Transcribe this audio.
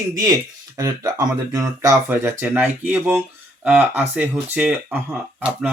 দিয়ে আমাদের জন্য টাফ হয়ে যাচ্ছে। নাইকি এবং আছে হচ্ছে আপনার।